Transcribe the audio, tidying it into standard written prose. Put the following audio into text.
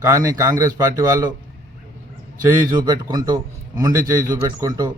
కానీ కాంగ్రెస్ పార్టీ వాళ్ళు చేయి చూపెట్టుకుంటూ, ముండి చేయి చూపెట్టుకుంటూ.